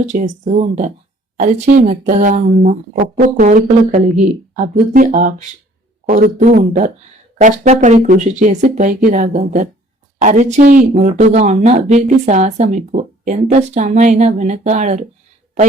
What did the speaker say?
చేస్తూ ఉంటారు. అరిచేయి మెత్తగా ఉన్న గొప్ప కోరికలు కలిగి అభివృద్ధి కోరుతూ ఉంటారు. కష్టపడి కృషి చేసి పైకి రాగలుగుతారు. అరిచేయి మొరటుగా ఉన్న వీరికి సాహసం ఎక్కువ. ఎంత శ్రమ అయినా వెనకాడరు. పై.